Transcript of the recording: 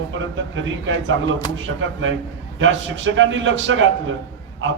तोपर्यंत कधी काही चांगलं होऊ शकत नाही. या शिक्षकांनी लक्ष घातलं.